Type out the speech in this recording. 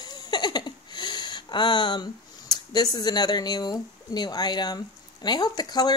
This is another new item, and I hope the color